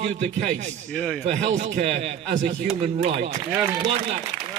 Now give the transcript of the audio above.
The case for healthcare as a human right and won that.